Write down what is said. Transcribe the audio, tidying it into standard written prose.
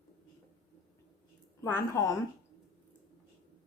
หวานหอม